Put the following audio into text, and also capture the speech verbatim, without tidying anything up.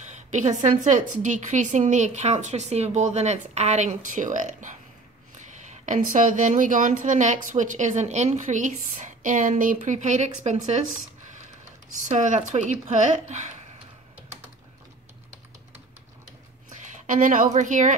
Because since it's decreasing the accounts receivable, then it's adding to it. And so then we go on to the next, which is an increase in the prepaid expenses. So that's what you put. And then over here